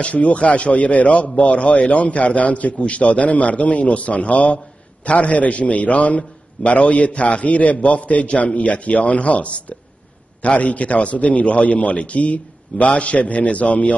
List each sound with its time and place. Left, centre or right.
0.0 s a man's voice: left